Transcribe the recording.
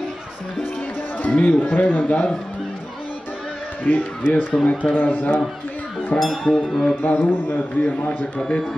Miju Prevendar i 200 metara za Franku Barun, dvije mlađe kadetke.